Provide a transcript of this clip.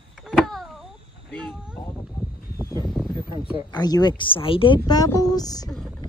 No. Are you excited, Bubbles?